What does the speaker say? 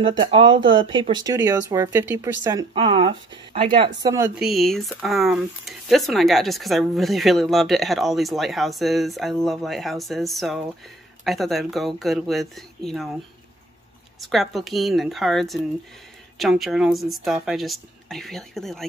That all the Paper Studieos were 50% off. I got some of these. This one I got just because I really, really loved it. It had all these lighthouses. I love lighthouses, so I thought that would go good with, you know, scrapbooking and cards and junk journals and stuff. I really, really like